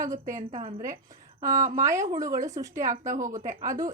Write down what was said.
ಆಗುತ್ತೆ ಅಂತ ಅಂದರೆ ಮಾಯ ಹುಳುಗಳು ಸೃಷ್ಟಿ ಆಗ್ತಾ ಹೋಗುತ್ತೆ. ಅದು.